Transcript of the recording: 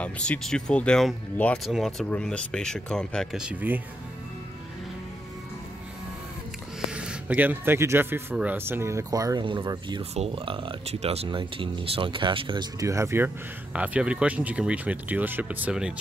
Seats do fold down, lots and lots of room in this spacious compact SUV. Again, thank you, Jeffrey, for sending an inquiry on one of our beautiful 2019 Nissan Qashqais we do have here. If you have any questions, you can reach me at the dealership at 780.